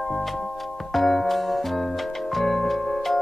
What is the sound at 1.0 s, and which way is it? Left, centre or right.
Music, centre.